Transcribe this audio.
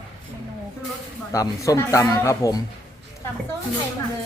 ตำส้มตำครับผม ตำส้มไทย